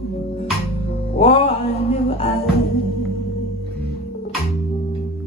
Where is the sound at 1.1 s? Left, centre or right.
Centre.